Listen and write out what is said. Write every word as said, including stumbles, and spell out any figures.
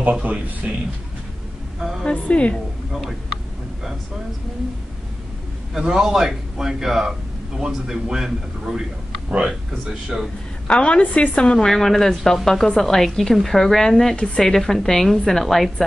Buckle you've seen. Oh, I see. About like like that size, maybe? And they're all like like uh, the ones that they win at the rodeo. Right. Because they showed. I want to see someone wearing one of those belt buckles that like you can program it to say different things and it lights up.